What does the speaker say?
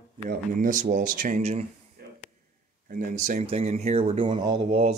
Yeah, and then this wall's changing. Yep. And then the same thing in here, we're doing all the walls.